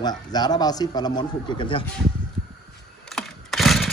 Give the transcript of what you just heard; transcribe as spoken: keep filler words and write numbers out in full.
Giá đã bao ship và là món phụ kiện kèm theo.